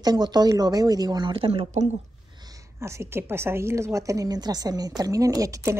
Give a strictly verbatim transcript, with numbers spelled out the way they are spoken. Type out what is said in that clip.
Tengo todo y lo veo y digo, bueno, ahorita me lo pongo. Así que pues ahí los voy a tener mientras se me terminen. Y aquí tiene.